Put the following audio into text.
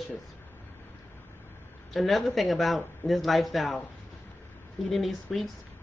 Another thing about this lifestyle, eating these sweets.